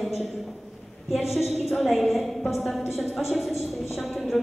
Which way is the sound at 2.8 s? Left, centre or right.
Left.